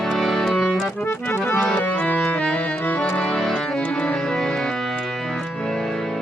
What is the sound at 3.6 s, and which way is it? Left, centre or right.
Music, centre.